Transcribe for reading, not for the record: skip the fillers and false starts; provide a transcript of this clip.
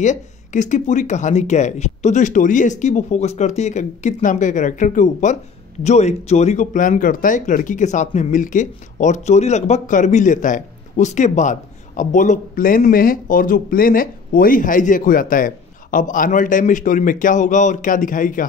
है कि इसकी पूरी कहानी क्या है। तो जो स्टोरी है इसकी वो फोकस करती है एक अंकित नाम के कैरेक्टर के ऊपर, जो एक चोरी को प्लान करता है एक लड़की के साथ में मिलके, और चोरी लगभग कर भी लेता है। उसके बाद अब वो लोग प्लेन में है और जो प्लेन है वही हाईजैक हो जाता है। अब आने वाले टाइम में स्टोरी में क्या होगा और क्या दिखाएगी।